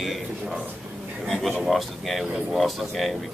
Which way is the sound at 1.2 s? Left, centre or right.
Centre.